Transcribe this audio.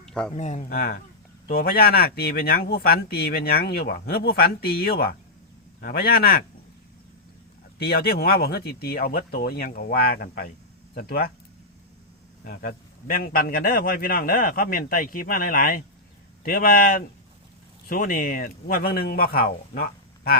ครับ แม่น ตัวพญานาคตีเป็นหยังผู้ฝันตีเป็นหยังอยู่บ่เฮ้อผู้ฝันตีอยู่บ่พญานาคตีเอาที่หัวบ่เฮ้อตีเอาเบิดตัวอิหยังก็ว่ากันไปสันตัวก็แบ่งปันกันเด้อพ่อพี่น้องเด้อคอมเมนต์ใต้คลิปมาหลายๆถือว่าสู้นี่งวดบางหนึงบ่เข้าเนาะพลาด